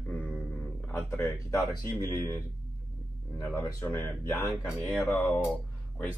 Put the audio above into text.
Altre chitarre simili nella versione bianca, nera o questa.